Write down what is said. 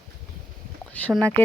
সোনাকে।